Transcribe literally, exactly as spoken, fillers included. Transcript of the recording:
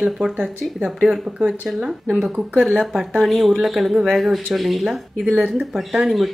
இதில் போட்டாச்சு. இது அப்படியே ஒரு பக்கம் வச்சிடலாம். நம்ம குக்கரில் பட்டாணி உருளைக்கிழங்கு வேக வச்சோம் இல்லைங்களா, இதுலேருந்து பட்டாணி மட்டும்.